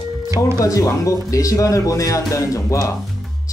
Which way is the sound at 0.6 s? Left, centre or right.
Left.